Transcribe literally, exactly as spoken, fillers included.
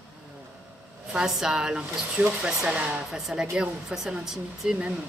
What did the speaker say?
Face à l'imposture, face à la, face à la guerre ou face à l'intimité même.